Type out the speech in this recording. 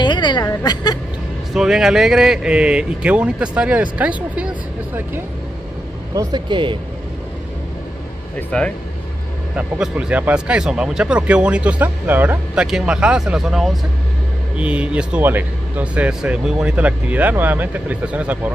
Alegre, la verdad. Estuvo bien alegre y qué bonita esta área de Skyzone, fíjense, esta de aquí. Conste que ahí está, ¿eh? Tampoco es publicidad para Skyzone, va mucha, pero qué bonito está, la verdad. Está aquí en Majadas, en la zona 11, y estuvo alegre. Entonces, muy bonita la actividad. Nuevamente, felicitaciones a Corona.